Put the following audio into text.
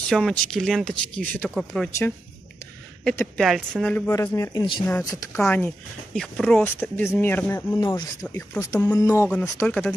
Семочки, ленточки и все такое прочее. Это пяльцы на любой размер. И начинаются ткани. Их просто безмерное множество. Их просто много настолько. Да.